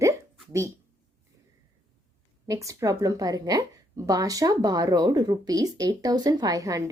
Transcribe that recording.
B. Next problem பாருங்க. Basha borrowed ₹8,500.